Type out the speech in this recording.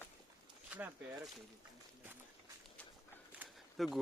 ഇവിടെ പേരൊക്കെ എഴുതി. ഇത്.